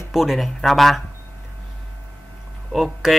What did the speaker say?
Pool này này, round 3. Ok.